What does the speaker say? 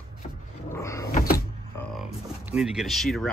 Need to get a sheet around.